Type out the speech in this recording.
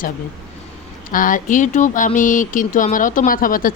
যাবে। আর ইউটিউব আমি কিন্তু আমার অত মাথা ব্যথা।